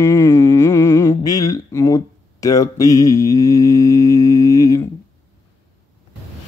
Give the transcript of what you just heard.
بالمتقين.